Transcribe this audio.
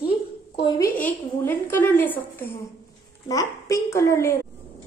कोई भी एक वुलन कलर ले सकते हैं। मैं पिंक कलर ले।